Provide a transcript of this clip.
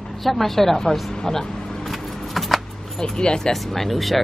Check my shirt out first. Hold on. Wait, you guys gotta see my new shirt.